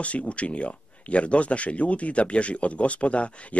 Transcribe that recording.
Si učinio, jer doznaše ljudi da bježi od Gospoda,